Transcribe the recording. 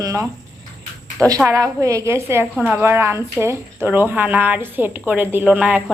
তো সারা হয়ে গেছে, এখন আবার আনছে। তো রোহান আর সেট করে দিল না, এখন।